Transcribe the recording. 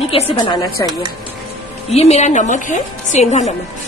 कैसे बनाना चाहिए। ये मेरा नमक है, सेंधा नमक।